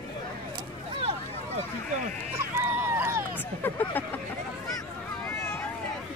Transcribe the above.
Oh, keep going.